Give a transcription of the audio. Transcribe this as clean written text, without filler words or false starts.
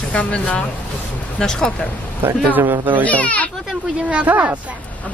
Czekamy na nasz hotel. Tak, jedziemy na hotel i tam. A potem pójdziemy na plażę.